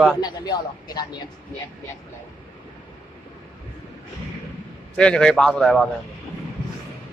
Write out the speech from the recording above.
那个料了，给它粘出来。这样就可以拔出来吧？这样子。